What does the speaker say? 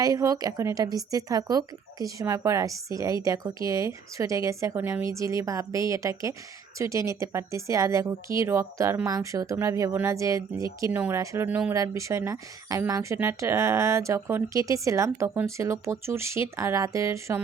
যাই হোক, এখন এটা ভিজতে থাকুক, কিছু সময় পর আসছি। এই দেখো কি ছুটে গেছে, এখন আমি ইজিলি ভাববেই এটাকে ছুটিয়ে নিতে পারতেছি। আর দেখো কি রক্ত আর মাংস, তোমরা ভেবো না যে কি নোংরা, আসলে নোংরার বিষয় না। আমি মাংসটা যখন কেটেছিলাম তখন ছিল প্রচুর শীত, আর রাতের সময়।